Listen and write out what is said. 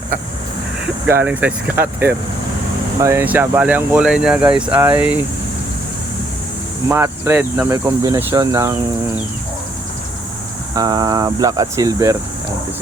Galing sa scatter. Ayan siya. Bale, ang kulay niya guys ay matte red na may kombinasyon ng black at silver. Ayan.